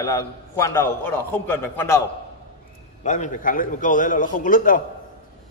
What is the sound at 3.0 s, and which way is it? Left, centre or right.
A man's voice, left.